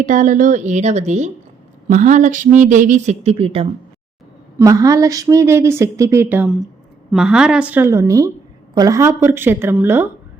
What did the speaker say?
పీఠాలలో ఏడవది మహాలక్ష్మీదేవి శక్తిపీఠం. మహాలక్ష్మీదేవి శక్తిపీఠం మహారాష్ట్రలోని కొల్హాపూర్ క్షేత్రంలో.